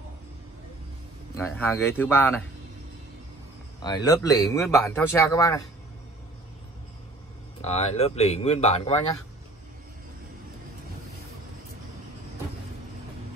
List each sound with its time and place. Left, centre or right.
1.3 s speech: centre
3.8 s speech: centre
7.6 s speech: centre